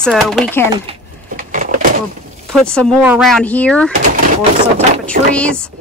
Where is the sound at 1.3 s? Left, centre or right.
Right.